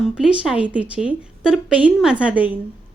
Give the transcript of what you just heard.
संपली शाई तिची तर पेन माझा देईन.